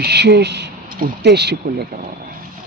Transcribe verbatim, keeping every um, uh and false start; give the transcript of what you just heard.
विशेष उद्देश्य को लेकर हो रहा है।